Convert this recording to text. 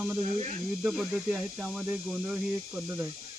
विविध पद्धती आहेत, त्यामध्ये गोंधळ ही एक पद्धत आहे.